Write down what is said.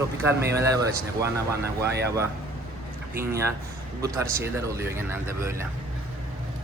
Tropikal meyveler var içinde. Guanabana, guayaba, piña, bu tarz şeyler oluyor genelde böyle.